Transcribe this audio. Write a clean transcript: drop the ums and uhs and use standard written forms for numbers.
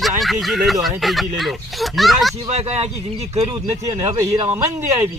અહીંથી જી લઈ લો, અહીંથી જી લઈ લો. હીરા સિવાય કઈ આખી જિંદગી કર્યું જ નથી અને હવે હીરામાં મંદી આવી.